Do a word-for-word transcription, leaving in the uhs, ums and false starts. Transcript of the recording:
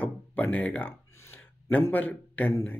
बनेगा। Number ten.